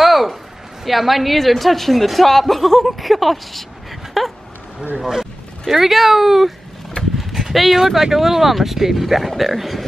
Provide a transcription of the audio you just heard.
Oh, yeah, my knees are touching the top. Oh gosh. Very hard. Here we go. Hey, you look like a little Amish baby back there.